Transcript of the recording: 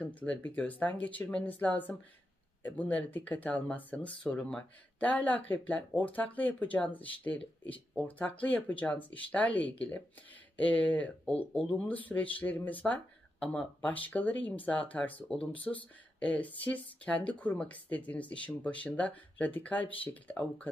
Sıkıntıları bir gözden geçirmeniz lazım. Bunları dikkate almazsanız sorun var. Değerli akrepler, ortaklı yapacağınız işlerle ilgili olumlu süreçlerimiz var ama başkaları imza atarsa olumsuz. Siz kendi kurmak istediğiniz işin başında radikal bir şekilde avukat